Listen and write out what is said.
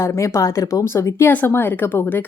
எல்லாருமே பார்த்துருப்போம். ஸோ வித்தியாசமாக இருக்க போகுது.